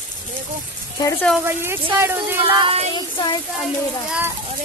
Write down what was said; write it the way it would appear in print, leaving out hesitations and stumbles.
देखो फिर से हो गई, एक साइड उजेला एक साइड अंधेरा। और।